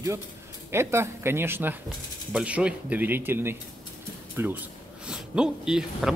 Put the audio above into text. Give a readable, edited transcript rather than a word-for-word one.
Идет. Это, конечно, большой доверительный плюс. Ну и